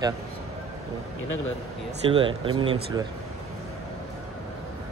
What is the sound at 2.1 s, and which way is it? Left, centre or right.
Speech, centre.